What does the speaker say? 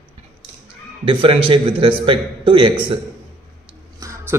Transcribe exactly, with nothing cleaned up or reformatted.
Differentiate with respect to x. So.